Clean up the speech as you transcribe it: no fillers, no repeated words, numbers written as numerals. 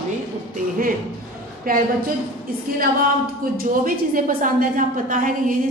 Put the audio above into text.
में उगते हैं। प्यारे बच्चों, इसके अलावा आपको जो भी चीज़ें पसंद है, जहाँ पता है कि ये।